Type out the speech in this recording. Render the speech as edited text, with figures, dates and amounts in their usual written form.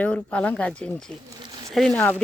ஒரு பழம் காய்ச்சிருந்துச்சி. சரி, நான் அப்படியே.